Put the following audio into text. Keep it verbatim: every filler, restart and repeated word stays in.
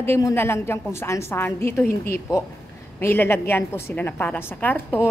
Mo na lang dyan kung saan-saan. Dito hindi po. May lalagyan po sila na para sa karton.